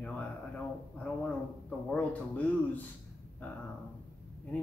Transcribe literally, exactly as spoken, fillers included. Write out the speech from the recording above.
You know, I, I don't, I don't want the world to lose um, any.